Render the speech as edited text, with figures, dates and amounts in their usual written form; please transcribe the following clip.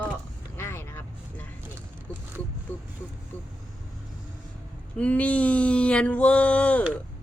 ก็ง่ายนะครับนะนี่ปุ๊บปุ๊บปุ๊บปุ๊บปุ๊บ เนียนเวอร์